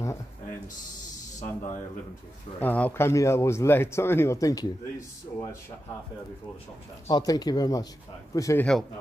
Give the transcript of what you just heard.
And Sunday 11 till 3. I'll come here, I was late. So anyway, thank you. These always shut half hour before the shop shuts. Oh, thank you very much. Appreciate your help.